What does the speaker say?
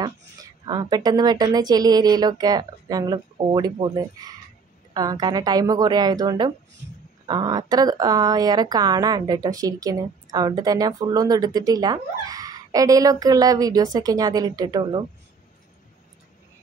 പെട്ടെന്ന് പെട്ടെന്ന് ചെളി ഏരിയയിലൊക്കെ ഞങ്ങൾ ഓടിപ്പോന്ന്, കാരണം ടൈം കുറേ ആയതുകൊണ്ട് അത്ര ഏറെ കാണാനുണ്ട് കേട്ടോ ശരിക്കും. അതുകൊണ്ട് തന്നെ ഫുള്ളൊന്നും എടുത്തിട്ടില്ല. ഇടയിലൊക്കെയുള്ള വീഡിയോസൊക്കെ ഞാൻ അതിലിട്ടിട്ടുള്ളൂ.